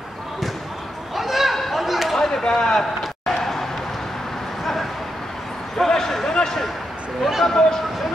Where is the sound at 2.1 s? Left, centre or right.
Centre.